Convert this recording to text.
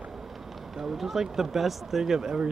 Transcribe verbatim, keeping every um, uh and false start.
That was just like the best thing I've ever